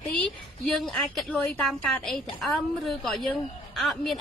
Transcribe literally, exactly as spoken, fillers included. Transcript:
ទីយើងអាចគិតលុយតាមកាត A T M ឬក៏យើងអាចមាន។